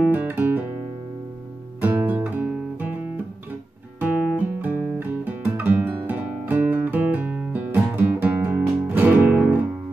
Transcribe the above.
(no speech)